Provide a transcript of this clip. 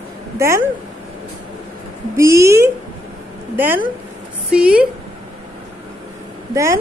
Then B, then C, then.